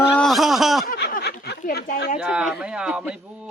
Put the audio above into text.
เปลี่ยนใจแล้ว อย่า ใช่ไหม ไม่เอาไม่พูด